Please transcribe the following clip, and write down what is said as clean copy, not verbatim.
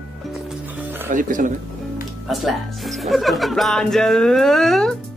Rajiv, कैसा लगा? First class. Pranjal.